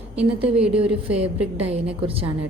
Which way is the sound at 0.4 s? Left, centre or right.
Centre.